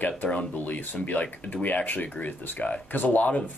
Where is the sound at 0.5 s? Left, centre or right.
Left.